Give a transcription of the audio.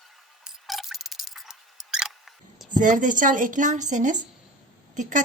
Zerdeçal eklerseniz dikkat.